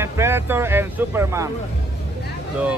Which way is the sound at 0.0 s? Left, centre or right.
Centre.